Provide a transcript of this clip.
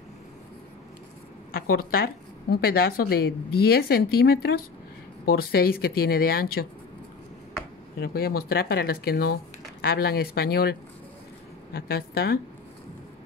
A cortar un pedazo de 10 centímetros por 6 que tiene de ancho. Les voy a mostrar para las que no hablan español. Acá está.